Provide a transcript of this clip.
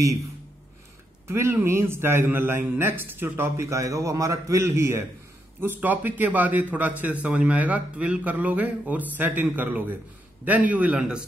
Twill means diagonal line. Next जो topic आएगा वो हमारा ट्विल ही है। उस टॉपिक के बाद ये थोड़ा अच्छे से समझ में आएगा। ट्विल कर लोगे और सेट इन कर लोगे, then you will understand.